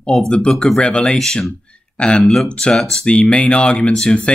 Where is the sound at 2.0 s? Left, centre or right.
Centre.